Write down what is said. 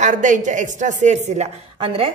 ಅರ್ಧ ಇಂಚ ಎಕ್ಸ್ಟ್ರಾ ಸೇರಿಸಿಲ್ಲ. ಅಂದರೆ.